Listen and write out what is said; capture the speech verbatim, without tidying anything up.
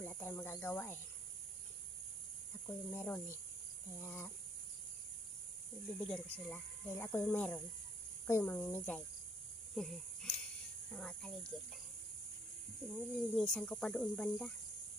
Wala tayong magagawa eh. Ako yung meron eh. Kaya bibigyan ko sila. Dahil ako yung meron, ako yung mamimigay. Mga kaligit. Linisan ko pa doon banda.